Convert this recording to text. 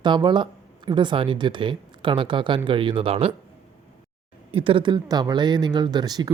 തവളയുടെ സാന്നിധ്യത്തെ കണക്കാക്കാൻ കഴിയുന്നതാണ്. ഇത്തരത്തിൽ തവളയെ നിങ്ങൾ ദർശിക്കുക.